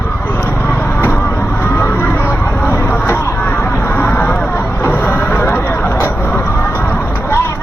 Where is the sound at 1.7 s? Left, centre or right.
Left.